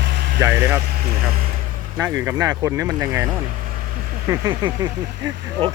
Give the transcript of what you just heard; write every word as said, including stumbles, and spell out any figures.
ใหญ่เลยครับนี่ครับ หน้าอื่นกับหน้าคนนี่มันยังไงเนาะนี่ โอ